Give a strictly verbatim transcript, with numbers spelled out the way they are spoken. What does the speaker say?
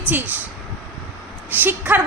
শিক্ষার।